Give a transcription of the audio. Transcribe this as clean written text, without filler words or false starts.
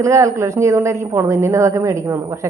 Calculation ചെയ്തുകൊണ്ടായിരിക്കും പോണത്, ഇന്ന അതൊക്കെ മേടിക്കണമെന്ന്. പക്ഷേ.